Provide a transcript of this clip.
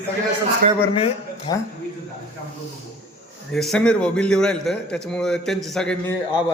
सगळ्या सबस्क्रायबरने हा हे समीर भाऊ बिल देऊ राहील, तर त्याच्यामुळे त्यांचे सगळ्यांनी आभार.